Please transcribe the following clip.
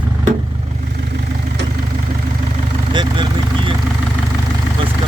Де двірники без.